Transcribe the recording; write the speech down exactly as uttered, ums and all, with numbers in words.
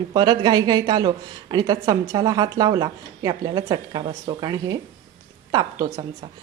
परत घाईघाईत आलो आणि त्या चमच्याला हात लावला की आपल्याला चटका बसतो, कारण हे तापतो चमचा.